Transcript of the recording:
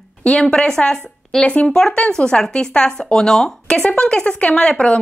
Y empresas, les importen sus artistas o no, que sepan que este esquema de